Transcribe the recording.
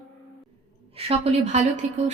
সকলে ভালো থেকো।